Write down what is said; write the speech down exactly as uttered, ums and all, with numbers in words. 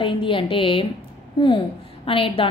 అయింది అంటే హూ అనే దాని.